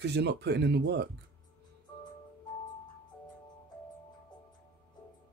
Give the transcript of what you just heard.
Because you're not putting in the work.